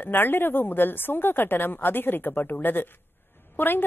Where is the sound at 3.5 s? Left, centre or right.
Left.